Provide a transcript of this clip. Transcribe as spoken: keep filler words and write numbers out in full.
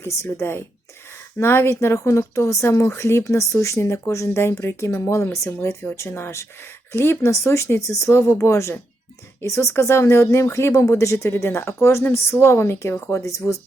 Людей. Навіть на рахунок того самого хліб насущний на кожен день, про який ми молимося в молитві «Отче наш». Хліб насущний – це Слово Боже. Ісус сказав, не одним хлібом буде жити людина, а кожним словом, яке виходить з вуст.